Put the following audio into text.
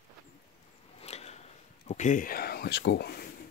Okay, let's go.